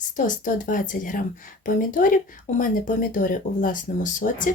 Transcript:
100-120 г помідорів. У мене помідори у власному соці.